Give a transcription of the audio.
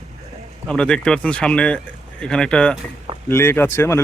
আমরা দেখতে পাচ্ছেন সামনে এখানে একটা লেক আছে, মানে।